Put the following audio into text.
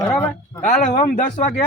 બરાબર? કાલે હમ 10 વાગે.